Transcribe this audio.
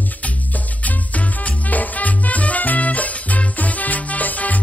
(no speech)